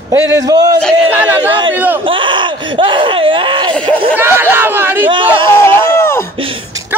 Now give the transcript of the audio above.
¡Eres vos! ¡Jala rápido! ¡Ay, ay! ¡Jala, maricón!